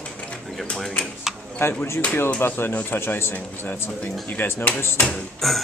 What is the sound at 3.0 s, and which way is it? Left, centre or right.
Speech, left.